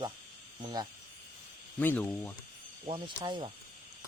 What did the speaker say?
ว่ะ มึงอะ ไม่รู้อะ ว่าไม่ใช่ว่ะ